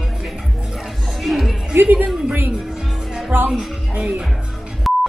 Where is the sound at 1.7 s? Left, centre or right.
Right.